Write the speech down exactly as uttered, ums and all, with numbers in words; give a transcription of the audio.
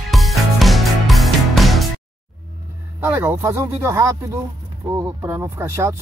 Tá legal, vou fazer um vídeo rápido para não ficar chato.